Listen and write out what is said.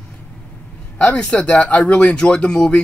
Having said that, I really enjoyed the movie.